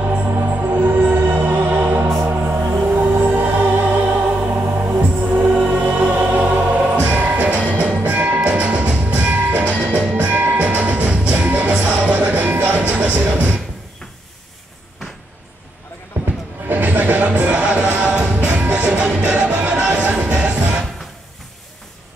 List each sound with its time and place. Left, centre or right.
0.5 s music: right
4.6 s music: right
5.2 s music: right
11.4 s music: right
16.1 s basketball bounce: right
16.6 s music: right